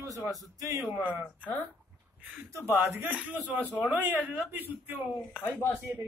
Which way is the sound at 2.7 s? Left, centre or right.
Right.